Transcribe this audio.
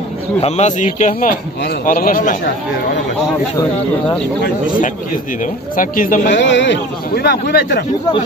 Hammasi erkakmi? Aralashma. 8 deydimi? 8 dan Qo'ymang, qo'ymay turing.